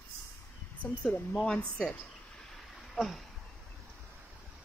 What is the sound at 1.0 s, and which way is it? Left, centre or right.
Speech, centre.